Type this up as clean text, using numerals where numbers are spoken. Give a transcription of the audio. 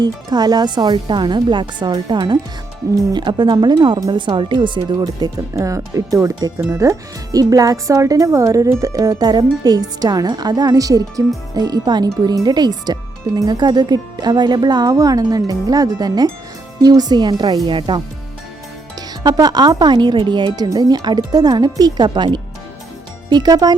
കാല സോൾട്ടാണ്, ബ്ലാക്ക് സോൾട്ടാണ്. അപ്പോൾ നമ്മൾ normal salt use ചെയ്ത് ഇട്ട് കൊടുത്തേക്കുന്നത്. ഈ ബ്ലാക്ക് സോൾട്ടിന് വേറൊരു തരം ടേസ്റ്റാണ്. അതാണ് ശരിക്കും ഈ പാനിപൂരിന്റെ ടേസ്റ്റ്. അപ്പം നിങ്ങൾക്കത് അവൈലബിൾ ആവുകയാണെന്നുണ്ടെങ്കിൽ അത് തന്നെ യൂസ് ചെയ്യാൻ ട്രൈ ചെയ്യാം കേട്ടോ. അപ്പോൾ ആ പാനി റെഡി ആയിട്ടുണ്ട്. ഇനി അടുത്തതാണ് പീക്ക പാനി. പീക്ക പാനി.